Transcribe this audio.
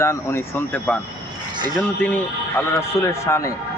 উনি শুনতে পান। এই জন্য তিনি আল্লাহ রাসূলের শানে।